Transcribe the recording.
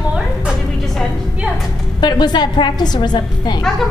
More? What did we just end? Yeah. But was that practice or was that the thing? How come?